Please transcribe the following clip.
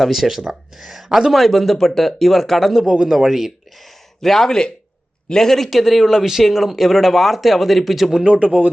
സവിശേഷത. അതുമായി ബന്ധപ്പെട്ട് ഇവർ കടന്നു പോകുന്ന വഴിയിൽ രാവിലെ ലഹരിക്കെതിരെയുള്ള വിഷയങ്ങളും ഇവരുടെ വാർത്ത അവതരിപ്പിച്ച് മുന്നോട്ട് പോകുന്ന.